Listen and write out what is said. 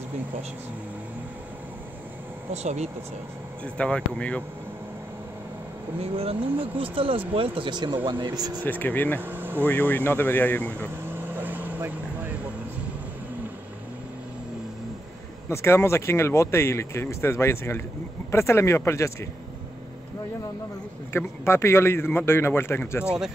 Being cautious. Está suavito, ¿sabes? Sí, estaba conmigo. Conmigo era, no me gustan las vueltas, yo haciendo 180. Si es que viene. Uy, uy, no debería ir muy rápido. No hay botes. Nos quedamos aquí en el bote y que ustedes vayan en el... Préstale a mi papá el jet ski. No, yo no me gusta. Que papi, yo le doy una vuelta en el jet ski. No, deja.